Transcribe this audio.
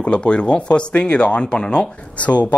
போயிருவோம். First thing இதை on பண்ணணும். ஸோ